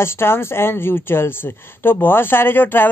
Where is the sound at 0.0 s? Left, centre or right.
Left.